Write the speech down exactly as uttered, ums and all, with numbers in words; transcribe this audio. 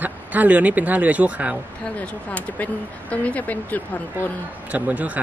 ท่าเรือนี้เป็นท่าเรือชั่วคราว ท่าเรือชั่วคราวจะเป็นตรงนี้จะเป็นจุดผ่อนปลน ผ่อนปลนชั่วคราว